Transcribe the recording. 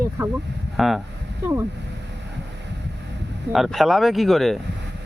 খাবো। হ্যাঁ। কেমন? আর ফেলাবে কি করে?